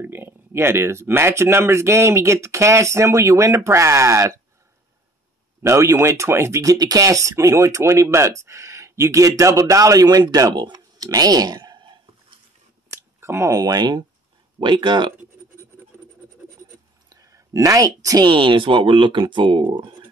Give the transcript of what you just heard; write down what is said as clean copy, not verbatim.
Game. Yeah, it is. Match a numbers game. You get the cash symbol, you win the prize. No, you win 20. If you get the cash symbol, you win 20 bucks. You get double dollar, you win double. Man. Come on, Wayne. Wake up. 19 is what we're looking for.